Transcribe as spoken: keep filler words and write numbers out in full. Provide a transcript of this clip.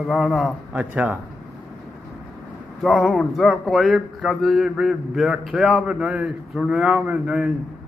رہنا۔ اچھا۔ تاں ہن تاں کوئی کدی وی ویکھیا وی نہیں، سنیا وی نہیں۔